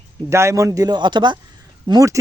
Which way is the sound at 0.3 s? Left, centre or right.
Right.